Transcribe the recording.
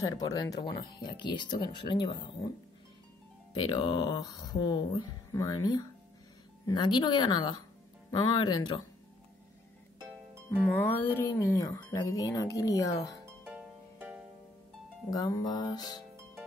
A ver por dentro. Bueno, y aquí esto que no se lo han llevado aún. Pero, joder, madre mía. Aquí no queda nada. Vamos a ver dentro. Madre mía, la que tienen aquí liada. Gambas.